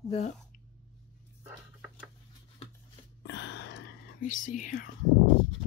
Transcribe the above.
Let me see here.